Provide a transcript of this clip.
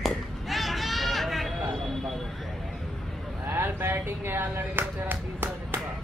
यार बैटिंग है यार लड़के, तेरा तीसरा छक्का।